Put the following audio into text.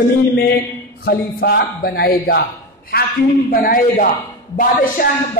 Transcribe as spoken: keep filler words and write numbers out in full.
ज़मीन में खलीफा बनाएगा, हाकिम बनाएगा, बादशाह।